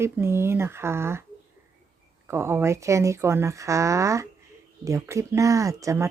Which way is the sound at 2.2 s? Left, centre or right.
Centre.